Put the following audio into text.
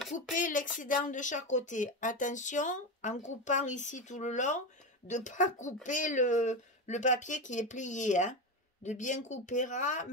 Coupez l'excédent de chaque côté. Attention, en coupant ici tout le long, de ne pas couper le papier qui est plié, hein. De bien couper ras.